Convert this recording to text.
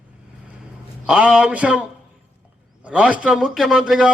ఆ అంశం రాష్ట్ర ముఖ్యమంత్రి గారు.